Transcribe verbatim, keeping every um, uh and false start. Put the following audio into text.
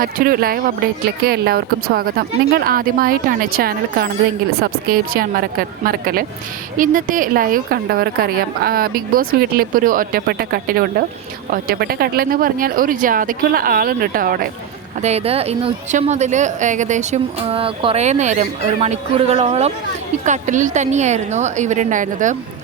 മറ്റൊരു ലൈവ് അപ്ഡേറ്റിലേക്ക് എല്ലാവർക്കും സ്വാഗതം. നിങ്ങൾ ആദ്യമായിട്ടാണ് ചാനൽ കാണുന്നതെങ്കിൽ സബ്സ്ക്രൈബ് ചെയ്യാൻ മറക്ക മറക്കല്. ഇന്നത്തെ ലൈവ് കണ്ടവർക്കറിയാം, ആ, ബിഗ് ബോസ് വീട്ടിലിപ്പോൾ ഒരു ഒറ്റപ്പെട്ട കട്ടിലുണ്ട്. ഒറ്റപ്പെട്ട കട്ടിലെന്ന് പറഞ്ഞാൽ ഒരു ജാഥയ്ക്കുള്ള ആളുണ്ട് കേട്ടോ അവിടെ. അതായത് ഇന്ന് ഉച്ച മുതൽ ഏകദേശം ആ, കുറേ നേരം, ഒരു മണിക്കൂറുകളോളം ഈ കട്ടിലിൽ തന്നെയായിരുന്നു ഇവരുണ്ടായിരുന്നത്.